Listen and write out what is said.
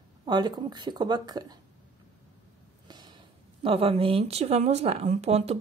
Olha como que ficou bacana. Novamente, vamos lá, um ponto.